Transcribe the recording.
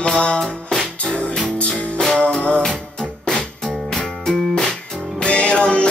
마, 두렵지 마. We don't.